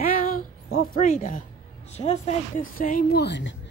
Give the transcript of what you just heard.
Now for Frida, just like the same one.